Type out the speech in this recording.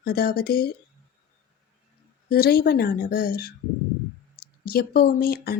அதாவது இறைவனானவர் எப்பவுமே.